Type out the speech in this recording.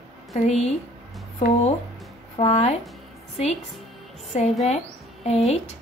3, 4, 5, 6, 7, 8.